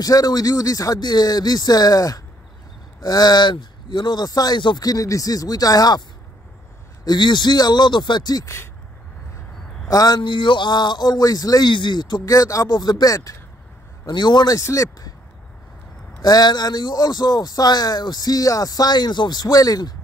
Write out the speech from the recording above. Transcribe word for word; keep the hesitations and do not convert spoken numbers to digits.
Sharing with you this uh, this uh, uh, you know the signs of kidney disease which I have. If you see a lot of fatigue and you are always lazy to get up of the bed and you want to sleep, and, and you also see, see uh, signs of swelling.